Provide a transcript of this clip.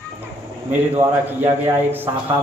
मेरे द्वारा किया गया एक शाखा।